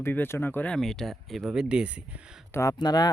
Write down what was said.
বিবেচনা করে আমি এটা এভাবে দিয়েছি। তো আপনারা